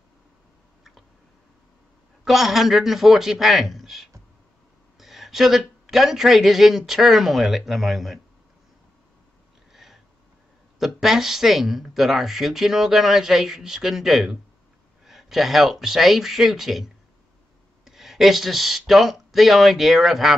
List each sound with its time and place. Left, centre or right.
2.2 s a man's voice: centre
9.7 s a sound: centre
10.8 s speech: centre